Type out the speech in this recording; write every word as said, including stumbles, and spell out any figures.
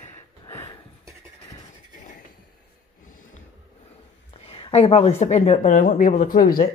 I could probably step into it, but I won't be able to close it.